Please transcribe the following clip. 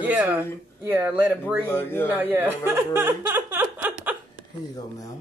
Yeah, let it breathe. Like, you know, yeah. Let it breathe. Here you go, ma'am.